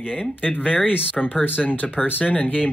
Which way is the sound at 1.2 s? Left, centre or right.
Left.